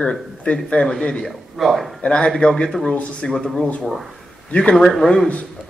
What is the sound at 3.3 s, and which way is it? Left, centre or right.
Speech, centre.